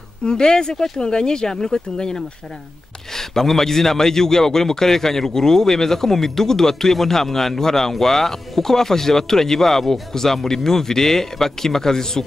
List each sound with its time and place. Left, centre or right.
0.2 s a man's voice: centre